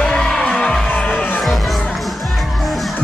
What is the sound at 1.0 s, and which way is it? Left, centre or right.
Music, left.